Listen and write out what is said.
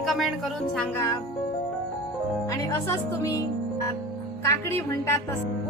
Comment करून सांगा. आणि असंच तुम्ही काकडी म्हणतात तसं.